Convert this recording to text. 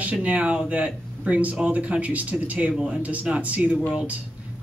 Now that brings all the countries to the table and does not see the world.